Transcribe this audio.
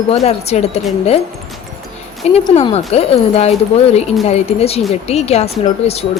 ഇതുപോലെ അരച്ചെടുത്തിട്ടുണ്ട്. ഇനിയിപ്പോൾ നമുക്ക് ഇതാ ഇതുപോലെ ഒരു ഇൻഡാലിയത്തിന്റെ ചീഞ്ചട്ടി ഗ്യാസിലോട്ട് വെച്ച് കൊടുക്കാം.